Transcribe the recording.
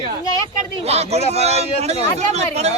ఇంకా ఎక్కడిది ఇంకా? అదే మరి.